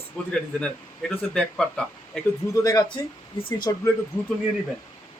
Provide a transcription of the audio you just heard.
প্রতিটা ডিজাইনের। এটা হচ্ছে ব্যাক পার্টটা। একটু দ্রুত দেখাচ্ছি, স্ক্রিনশটগুলো একটু দ্রুত নিয়ে নেবেন।